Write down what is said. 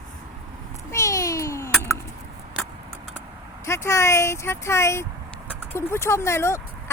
แม่ ทักทายทักทาย คุณผู้ชมหน่อยลูก.